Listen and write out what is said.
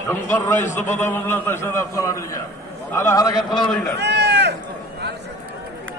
Shunqor raisi bodomi bilan tashladi avtomobilga. Hali harakat qilaveringlar.